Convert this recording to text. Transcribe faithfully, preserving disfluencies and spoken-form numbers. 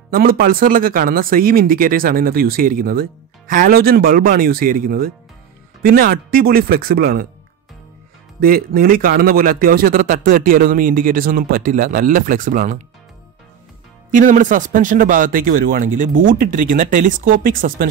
നമ്മൾ പൾസറിലൊക്കെ കാണുന്ന same indicators ആണ് ഇതിനകത്ത് യൂസ് ചെയ്തിരിക്കുന്നത്. ഹാലോജൻ ബൾബാണ് യൂസ് ചെയ്തിരിക്കുന്നത്. പിന്നെ അടിപൊളി ഫ്ലെക്സിബിൾ ആണ്. ദേ നിങ്ങൾ ഈ കാണുന്ന പോലെ അത്യാവശ്യം എത്ര തട്ട് തട്ടിയാലൊന്നും ഈ ഇൻഡിക്കേറ്റേഴ്സ് ഒന്നും പറ്റില്ല, നല്ല ഫ്ലെക്സിബിൾ ആണ്. ഇനി നമ്മൾ സസ്പെൻഷൻ്റെ ഭാഗത്തേക്ക് വരുവാണെങ്കിൽ ബൂട്ടിട്ടിരിക്കുന്ന ടെലിസ്കോപ്പിക് സസ്പെൻഷൻ.